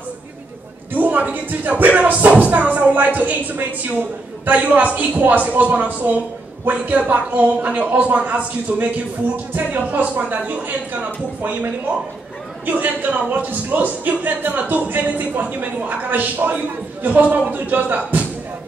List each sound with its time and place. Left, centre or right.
0.9 s speech: right
12.6 s speech: right